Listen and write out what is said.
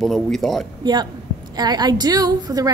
Know what we thought. Yep. And I do, for the